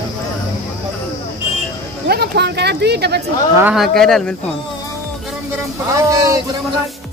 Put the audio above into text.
वो फोन करा दुई डब्बा। हाँ हाँ कह रहा मिल फोन। गरम गरम पका के गरम।